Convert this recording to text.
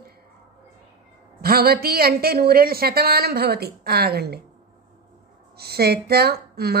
భవతి అంటే నూరేళ్ళు, శతమానం భవతి. ఆగండి, శతమానం.